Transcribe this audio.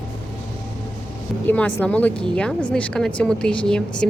І масло молокія, знижка на цьому тижні.